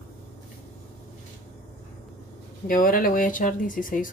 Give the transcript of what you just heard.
Y ahora le voy a echar 16